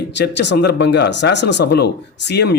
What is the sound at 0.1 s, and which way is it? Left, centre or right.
Speech, left.